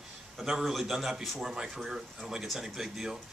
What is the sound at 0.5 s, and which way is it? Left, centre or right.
Speech, centre.